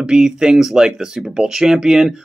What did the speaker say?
Be things like the Super Bowl champion.